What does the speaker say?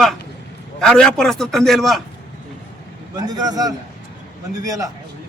ಯಾರು ವ್ಯಾಪಾರಸ್ಥರು ತಂದೆ ಇಲ್ವಾ? ಬಂದಿದ್ರ ಸರ್? ಬಂದಿದೆಯಲ್ಲ.